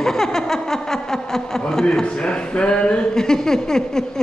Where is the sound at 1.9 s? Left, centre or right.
Left.